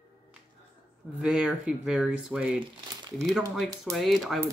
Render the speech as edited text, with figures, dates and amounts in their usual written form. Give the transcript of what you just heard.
Very, very suede. If you don't like suede, I would